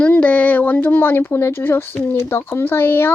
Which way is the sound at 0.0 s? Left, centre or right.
Left.